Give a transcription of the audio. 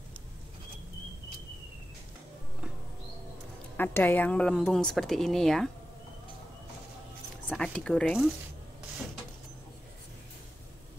Ada yang melembung seperti ini ya saat digoreng.